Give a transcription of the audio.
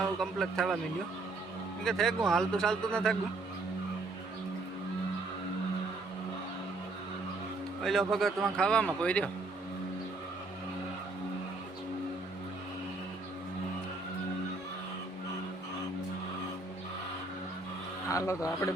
Complete થવા માંડ્યું. એમ કે થઈ ગયું, હાલતું ચાલતું ના થઈ ગયું. પેલો ભગતમાં ખાવામાં કોઈ રહ્યો. હાલો તો આપણે.